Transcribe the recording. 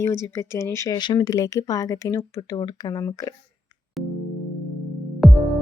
യോജിപ്പിച്ചതിന് ശേഷം ഇതിലേക്ക് പാകത്തിന് ഉപ്പിട്ട് കൊടുക്കാം നമുക്ക്.